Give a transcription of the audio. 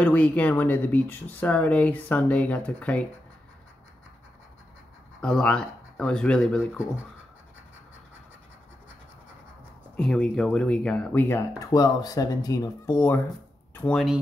Good weekend. Went to the beach Saturday, Sunday, got to kite a lot. It was really, really cool. Here we go. What do we got? We got 12, 17, a 4, 20.